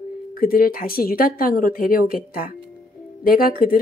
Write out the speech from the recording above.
그들을 다시 유다 땅으로 데려오겠다. 내가 그들을